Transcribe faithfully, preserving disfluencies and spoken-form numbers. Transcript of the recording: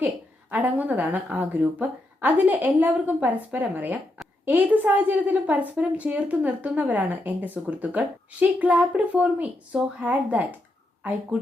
അടങ്ങുന്നതാണ് ആ ഗ്രൂപ്പ്. അതിലെ എല്ലാവർക്കും പരസ്പരം അറിയാം. ഏത് സാഹചര്യത്തിലും പരസ്പരം ചേർത്ത് നിർത്തുന്നവരാണ് എന്റെ സുഹൃത്തുക്കൾ. She clapped for me so hard that I could.